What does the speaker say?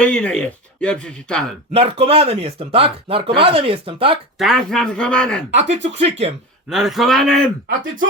Jest. Ja przeczytałem. Narkomanem jestem, tak? Narkomanem jestem, tak? Tak, narkomanem! A ty cukrzykiem! Narkomanem! A ty.